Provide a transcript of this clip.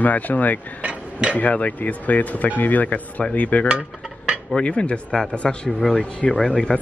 Imagine like if you had like these plates with like maybe like a slightly bigger, or even just that. That's actually really cute, right? Like that's